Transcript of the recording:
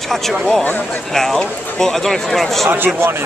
Hatchet 1 now, but I don't know if I'm going to have Hatchet 1.